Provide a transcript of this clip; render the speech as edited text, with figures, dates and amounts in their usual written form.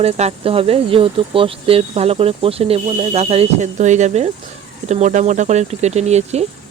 করে কাটতে হবে, যেহেতু কষতে ভালো করে কষে নেবো না, তাড়াতাড়ি সেদ্ধ হয়ে যাবে। এটা মোটা মোটা করে একটু কেটে নিয়েছি।